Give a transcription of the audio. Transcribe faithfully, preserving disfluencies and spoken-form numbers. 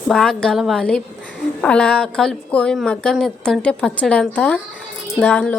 బాగా కలవాలి. అలా కలుపుకొని మగ్గనిస్తుంటే పచ్చడి అంతా దానిలో.